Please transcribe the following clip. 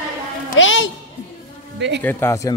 ¡Ey! ¿Qué estás haciendo?